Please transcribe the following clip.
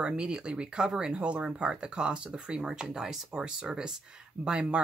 Immediately recover in whole or in part the cost of the free merchandise or service by